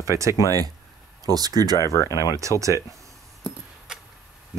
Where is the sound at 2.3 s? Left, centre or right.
Right.